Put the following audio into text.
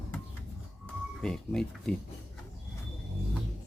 เบรกไม่ติด